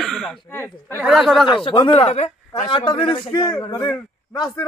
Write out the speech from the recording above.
দেখো দেখো বন্ধুরা, একটা জিনিস কি মানে নাচতে।